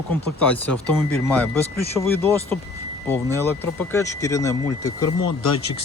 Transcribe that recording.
Комплектація: автомобіль має безключовий доступ, повний електропакет, шкіряне мультикермо, датчик.